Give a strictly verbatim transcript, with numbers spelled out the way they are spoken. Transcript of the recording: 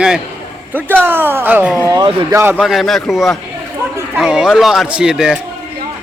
ไง สุดยอด อ๋อสุดยอดว่าไงแม่ครัว อ๋อรออัดฉีดเด